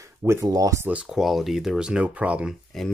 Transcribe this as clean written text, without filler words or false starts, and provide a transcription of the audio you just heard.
with lossless quality. There was no problem. And